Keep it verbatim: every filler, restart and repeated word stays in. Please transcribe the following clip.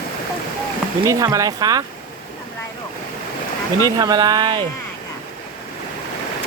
มินนี่ทำอะไรคะ ทำอะไรลูก มินนี่ทำอะไร ค่ะ